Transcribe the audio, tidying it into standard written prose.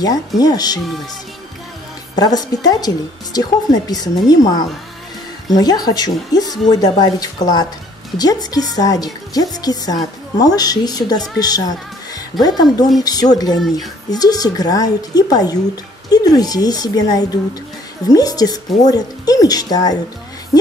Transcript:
Я не ошиблась. Про воспитателей стихов написано немало, но я хочу и свой добавить вклад. Детский садик, детский сад, малыши сюда спешат. В этом доме все для них. Здесь играют и поют, и друзей себе найдут. Вместе спорят и мечтают.